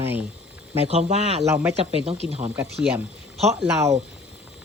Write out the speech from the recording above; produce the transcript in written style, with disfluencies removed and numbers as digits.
หมายความว่าเราไม่จำเป็นต้องกินหอมกระเทียม เพราะเรา